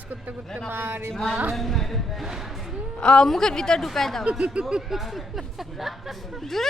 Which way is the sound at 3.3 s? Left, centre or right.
Centre.